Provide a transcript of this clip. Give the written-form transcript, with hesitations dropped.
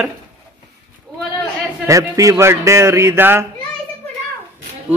Happy birthday Rida.